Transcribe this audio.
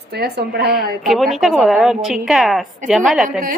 Estoy asombrada de Qué bonito acomodaron, chicas. Llama la atención.